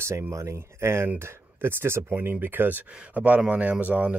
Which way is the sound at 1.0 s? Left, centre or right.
Right.